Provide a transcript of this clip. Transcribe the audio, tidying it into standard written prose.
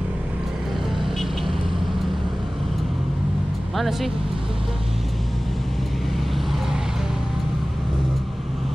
Mana sih?